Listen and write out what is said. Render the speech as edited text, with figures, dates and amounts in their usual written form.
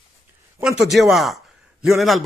¿Cuánto lleva Leonel Álvarez?